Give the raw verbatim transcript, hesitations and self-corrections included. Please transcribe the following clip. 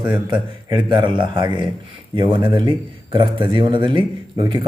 ಅಂತ ಹೇಳಿದ್ದಾರಲ್ಲ, ಹಾಗೆ ಯೌವನದಲ್ಲಿ, ಗೃಹಸ್ಥ ಜೀವನದಲ್ಲಿ, ಲೌಕಿಕ.